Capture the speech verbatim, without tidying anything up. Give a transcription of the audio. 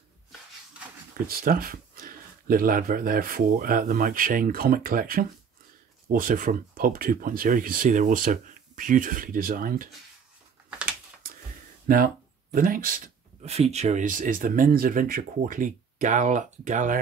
Good stuff. Little advert there for uh, the Mike Shane comic collection. Also from Pulp two point zero. You can see they're also beautifully designed. Now, the next feature is, is the Men's Adventure Quarterly Gal Galer.